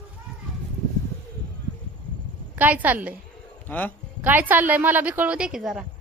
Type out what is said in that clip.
काय चाललंय? हा? काय चाललंय मला बी कळू दे की जरा.